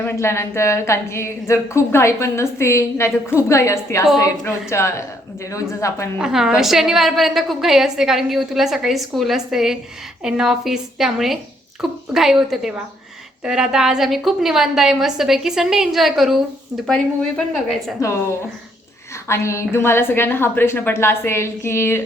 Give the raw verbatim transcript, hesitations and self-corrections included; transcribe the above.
म्हटल्यानंतर, कारण की जर खूप घाई पण नसते, नाहीतर खूप घाई असते. हो. असे रोजच्या म्हणजे रोजच आपण हा, करतो. शनिवारपर्यंत खूप घाई असते, कारण की तुला सकाळी स्कूल असते, यांना ऑफिस, त्यामुळे खूप घाई होते तेव्हा. तर आता आज आम्ही खूप निवांत आहे, मस्तपैकी संडे एन्जॉय करू. दुपारी मूवी पण बघायचा. हो, आणि तुम्हाला सगळ्यांना हा प्रश्न पडला असेल की.